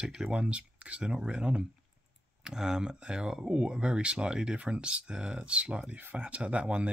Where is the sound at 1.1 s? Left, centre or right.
Right.